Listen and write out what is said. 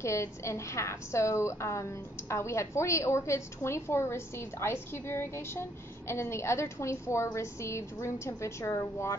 In half. So we had 48 orchids, 24 received ice cube irrigation, and then the other 24 received room temperature water.